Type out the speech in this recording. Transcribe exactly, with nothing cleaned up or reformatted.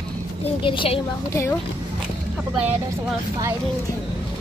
Didn't get to show you my hotel. Probably there's a lot of fighting.